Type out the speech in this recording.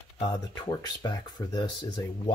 The torque spec for this is a